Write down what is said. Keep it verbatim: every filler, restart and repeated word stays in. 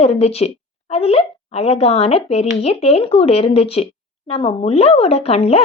இருந்துச்சு. அதுல அழகான பெரிய தேன்கூடு இருந்துச்சு. நம்ம முல்லாவோட கண்ணில்.